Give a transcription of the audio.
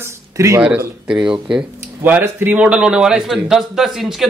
3 model. 3, okay. Virus 3 model होने वाला है। इसमें 10-10 इंच के।